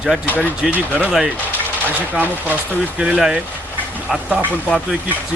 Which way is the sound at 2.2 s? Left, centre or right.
Right.